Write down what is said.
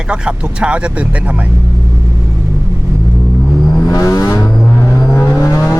ก็ขับทุกเช้าจะตื่นเต้นทำไม